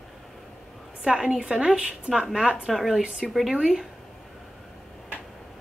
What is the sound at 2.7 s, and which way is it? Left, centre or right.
A woman's voice, centre.